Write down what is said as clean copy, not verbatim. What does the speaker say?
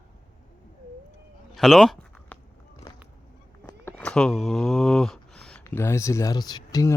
Hello. ಥೋ guys, ಇಲ್ಲಿ ಯಾರೋ ಸಿಟ್ಟಿಂಗ್.